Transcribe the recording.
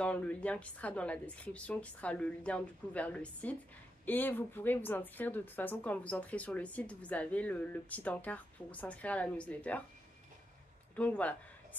Dans le lien qui sera dans la description, qui sera le lien du coup vers le site. Et vous pourrez vous inscrire de toute façon quand vous entrez sur le site, vous avez le petit encart pour s'inscrire à la newsletter. Donc voilà.